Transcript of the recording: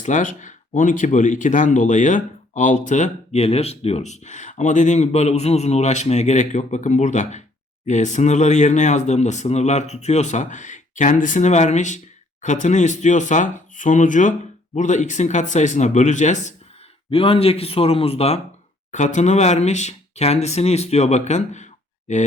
12 bölü 2'den dolayı 6 gelir diyoruz. Ama dediğim gibi böyle uzun uzun uğraşmaya gerek yok. Bakın burada sınırları yerine yazdığımda sınırlar tutuyorsa, kendisini vermiş, katını istiyorsa sonucu burada x'in katsayısına böleceğiz. Bir önceki sorumuzda katını vermiş, kendisini istiyor bakın.